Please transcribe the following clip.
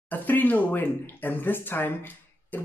A 3-0 win, and this time it